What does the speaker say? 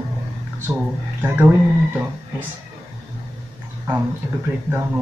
So, gagawin mo dito is i-breakdown mo.